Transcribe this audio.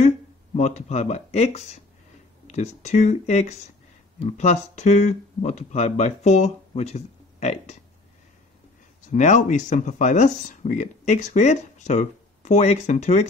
2 multiplied by x, which is 2x, and plus 2 multiplied by 4, which is 8. So now we simplify this, we get x squared, so 4x and 2x